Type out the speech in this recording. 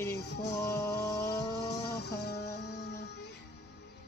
For her.